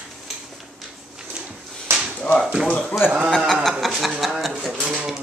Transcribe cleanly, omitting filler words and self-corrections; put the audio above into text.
Ah, ¿qué onda? Ah, pero estoy malo, cabrón.